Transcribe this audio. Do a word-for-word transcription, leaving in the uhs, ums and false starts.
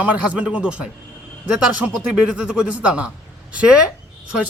আমার হাজব্যান্ডের কোনো দোষ নাই যে তার সম্পদ থেকে বেরিয়ে যেতে কই দিয়েছে, তা না। সে।